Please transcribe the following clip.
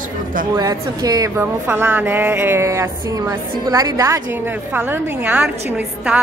O Edson, que vamos falar, né, é assim, uma singularidade, né? Falando em arte no estado.